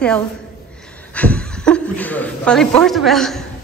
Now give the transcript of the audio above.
Falei Portobello.